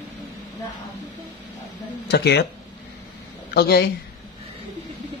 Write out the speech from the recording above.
Sakit? Okay.